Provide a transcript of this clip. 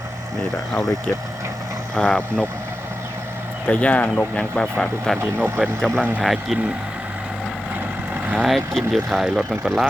นี่แหละ เฮาเลยเก็บภาพนกกระยาง นกหยังมาฝากทุกท่าน ที่นกเพิ่นกำลังหากิน หากินอยู่ท้ายรถมันก็หล